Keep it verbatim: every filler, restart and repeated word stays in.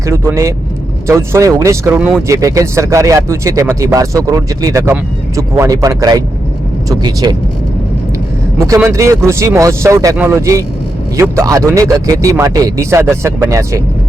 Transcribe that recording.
ખેડૂતોને ચૌદસો ને ઓગણીસ કરોડનું જે પેકેજ સરકારે આપ્યું છે, તેમાંથી બારસો કરોડ જેટલી રકમ ચૂકવણી પણ કરાઈ ચૂકી છે. મુખ્યમંત્રીએ કૃષિ મહોત્સવ ટેકનોલોજી યુક્ત આધુનિક ખેતી માટે દિશાદર્શક બન્યા છે.